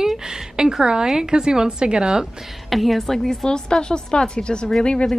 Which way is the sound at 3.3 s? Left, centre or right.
Left.